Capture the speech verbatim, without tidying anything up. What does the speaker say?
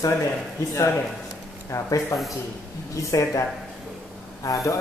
Surname, his Yeah. surname, uh, Pestonji. He said that uh, the.